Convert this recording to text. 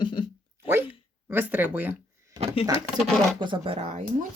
Ой, вистрибує. Так, цю коробку забираємо.